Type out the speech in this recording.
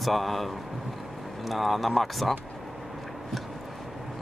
Na maksa.